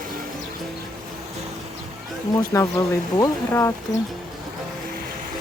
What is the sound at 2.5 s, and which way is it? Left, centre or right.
A woman's voice, centre.